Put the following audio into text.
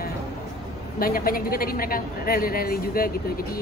Banyak-banyak juga tadi mereka rally-rally juga gitu. Jadi.